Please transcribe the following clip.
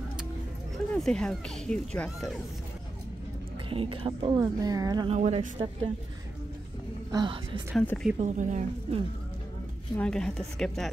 Sometimes they have cute dresses. Okay, a couple in there. I don't know what I stepped in. Oh, there's tons of people over there. I'm gonna have to skip that.